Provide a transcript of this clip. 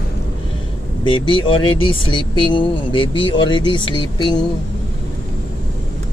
Baby already sleeping. Baby already sleeping.